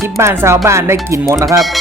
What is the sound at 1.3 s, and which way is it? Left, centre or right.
Speech, right.